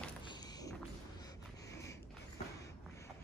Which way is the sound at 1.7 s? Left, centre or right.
Centre.